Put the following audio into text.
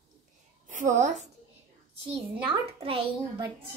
First, she is not crying, but